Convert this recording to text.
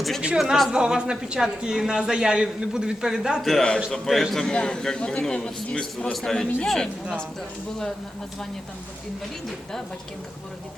Якщо назва у вас на печатці на заяві не буде відповідати, це ж Да, то поэтому как бы, ну, Вот это вот здесь просто мы смысл ставить меняем. печать. У нас было название там вот инвалидів, да, батьківка хворих дітей.